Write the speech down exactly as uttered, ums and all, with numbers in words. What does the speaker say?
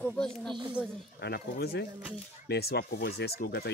Konpoze, n ap konpoze. An ap konpoze? Men si w ap konpoze, èske ou gentan.